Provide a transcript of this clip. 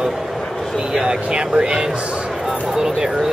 The camber ends a little bit early.